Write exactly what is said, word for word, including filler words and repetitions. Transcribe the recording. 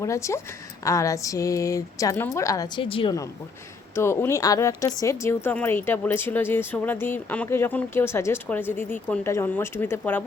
আছে, আর আছে চার নম্বর, আর আছে জিরো নম্বর। তো উনি আরও একটা সেট, যেহেতু আমার এইটা বলেছিল যে শোভনাদি, আমাকে যখন কেউ সাজেস্ট করে যে দিদি কোনটা জন্মাষ্টমীতে পরাবো।